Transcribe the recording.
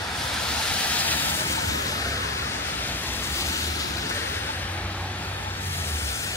(no speech)